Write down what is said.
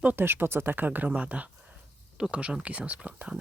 Bo też po co taka gromada? Tu korzonki są splątane.